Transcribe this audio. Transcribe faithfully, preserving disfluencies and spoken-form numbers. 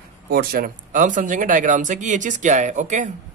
Portion. अब हम समझेंगे डायग्राम से कि ये चीज क्या है। ओके।